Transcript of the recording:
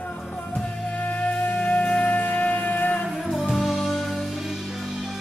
Everyone.